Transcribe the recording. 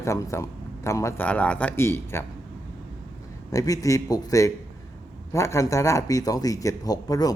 ธรรมศาลาซะอีกครับ ในพิธีปลุกเสก พระคันธราชปี 2476 พระร่วง